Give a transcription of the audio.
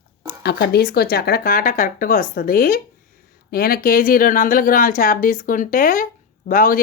అక్కడ తీసుకొచ్చి అక్కడ కాటా కరెక్ట్గా వస్తుంది. నేను కేజీ 200 గ్రాముల చేప తీసుకుంటే బాగు.